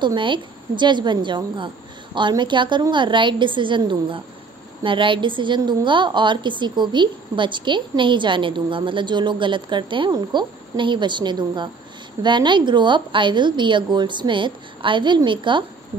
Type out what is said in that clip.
तो मैं एक जज बन जाऊंगा और मैं क्या करूँगा, राइट डिसीजन दूंगा। मैं राइट डिसीजन दूंगा और किसी को भी बच के नहीं जाने दूंगा, मतलब जो लोग गलत करते हैं उनको नहीं बचने दूंगा। When I grow up I will be a goldsmith, I will make a